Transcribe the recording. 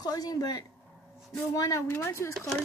Closing, but the one that we went to is closing.